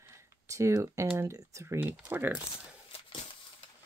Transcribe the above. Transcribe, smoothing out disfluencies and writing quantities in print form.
2 3/4.